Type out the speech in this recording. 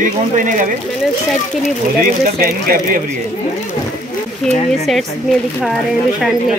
कौन पहनेगा? मैंने सेट के लिए बोला, मुझे सेट कैपरी है। ये सेट्स में दिखा रहे हैं जो शैंडलियर।